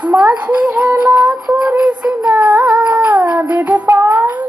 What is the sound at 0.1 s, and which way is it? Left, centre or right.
Child singing, centre.